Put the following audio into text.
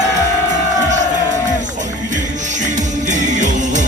Haydi şimdi yollar.